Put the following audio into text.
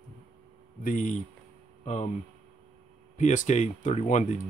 The PSK31, the